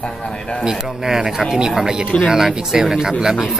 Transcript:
มีกล้องหน้านะครับที่มีความละเอียดถึง 5 ล้านพิกเซลนะครับและมี